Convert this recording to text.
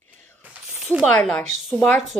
Subarlar, Subartu.